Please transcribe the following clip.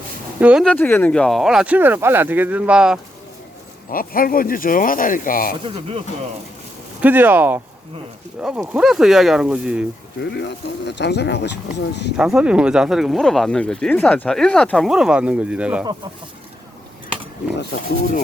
이거 언제 튀겠는겨? 오늘 아침에는 빨리 안 튀겠는 바. 아, 팔고 이제 조용하다니까. 좀 늦었어요. 그지요? 네. 그래서 이야기하는 거지. 저희가 또 잔소리 하고 싶어서. 잔소리 뭐 잔소리가 물어봤는 거지. 인사차 물어봤는 거지 내가. 인사차 두 분이.